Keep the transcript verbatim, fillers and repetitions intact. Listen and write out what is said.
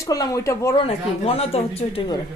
করলাম ওইটা বড় নাকি, মনে তো হচ্ছে ওইটা বড়।